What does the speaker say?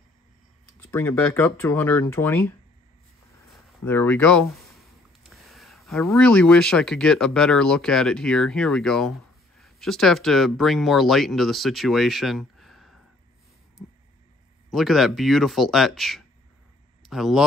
Let's bring it back up to 120. There we go. I really wish I could get a better look at it here. Here we go. Just have to bring more light into the situation. Look at that beautiful etch. I love